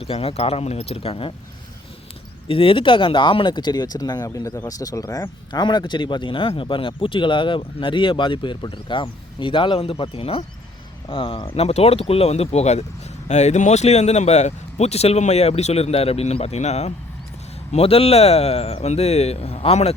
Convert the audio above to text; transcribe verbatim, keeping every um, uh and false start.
வச்சுருக்காங்க, காராமணி வச்சுருக்காங்க. இது எதுக்காக அந்த ஆமணக்கு செடி வச்சுருந்தாங்க அப்படின்றத ஃபஸ்ட்டு சொல்கிறேன். ஆமணக்கு செடி பார்த்தீங்கன்னா இங்கே பாருங்கள், பூச்சிகளாக நிறைய பாதிப்பு ஏற்பட்டிருக்கா. இதால் வந்து பார்த்திங்கன்னா நம்ம தோட்டத்துக்குள்ளே வந்து போகாது. இது மோஸ்ட்லி வந்து நம்ம பூச்சி செல்வம் ஐயா எப்படி சொல்லியிருந்தார் அப்படின்னு பார்த்தீங்கன்னா, முதல்ல வந்து ஆமணக்கு.